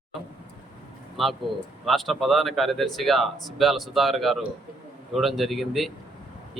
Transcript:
నాకు రాష్ట్ర ప్రధాన కార్యదర్శిగా సిబ్బాల సుధాకర్ గారు ఇవ్వడం జరిగింది.